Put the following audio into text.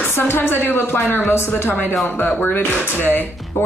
Sometimes I do lip liner, most of the time I don't, but we're gonna do it today.